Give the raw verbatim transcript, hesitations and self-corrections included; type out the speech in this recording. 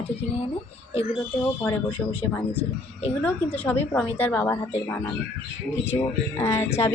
কিনে এনে এগুলোতেও ঘরে বসে বসে বানিয়েছিল। এগুলোও কিন্তু সবই প্রমিতার বাবার হাতের বানানো। কিছু চাবি।